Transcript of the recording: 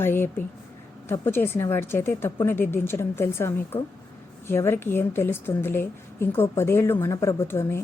AP. తప్పు చేసిన వాడి చేతే తప్పుని దిద్దించడం తెలుసా మీకు? ఎవరికి ఏం తెలుస్తుందిలే, ఇంకో 10 ఏళ్లు మన ప్రభుత్వమే.